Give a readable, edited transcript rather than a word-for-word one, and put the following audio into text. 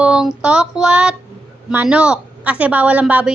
Tokwat manok. Kasi bawal ang baboy.